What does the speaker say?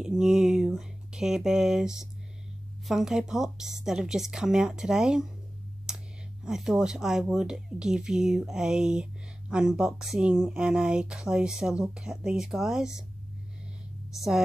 New Carebears Funko Pops that have just come out today. I thought I would give you a unboxing and a closer look at these guys. So